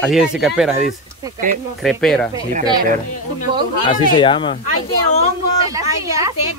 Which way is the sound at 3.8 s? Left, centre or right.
Centre.